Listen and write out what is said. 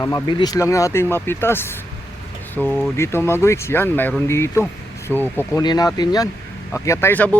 Mabilis lang nating mapitas. So dito mga gawiks, yan, mayroon dito. So kukunin natin yan. Akyat tayo sa